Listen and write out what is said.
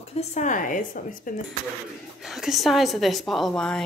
Look at the size. Let me spin this. Look at the size of this bottle of wine.